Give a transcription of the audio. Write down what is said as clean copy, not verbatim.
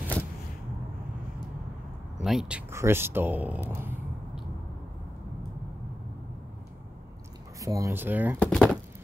Night Crystal. Performance there.